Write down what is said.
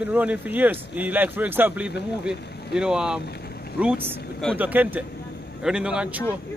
Been running for years. He, like, for example, in the movie, you know, Roots, Kunta Kinte, running down and chew.